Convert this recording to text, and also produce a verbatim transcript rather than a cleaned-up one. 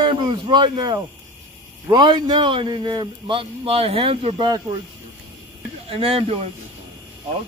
Ambulance right now. Right now I need an ambulance. My, my hands are backwards. An ambulance.